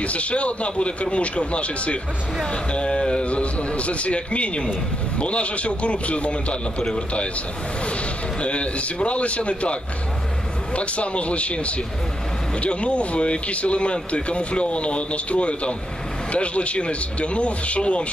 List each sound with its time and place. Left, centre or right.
0.0 s a man's voice: left
8.4 s a man's voice: left